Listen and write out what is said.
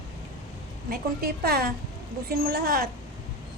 May kunti pa. Ubusin mo lahat.